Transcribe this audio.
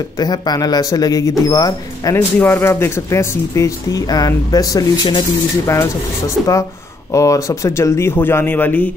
सकते हैं पैनल ऐसे लगेगी दीवार। एंड इस दीवार पे आप देख सकते हैं सीपेज थी। And best solution है पीवीसी पैनल, सबसे सस्ता और सबसे जल्दी हो जाने वाली।